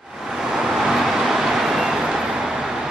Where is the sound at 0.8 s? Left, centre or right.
Centre.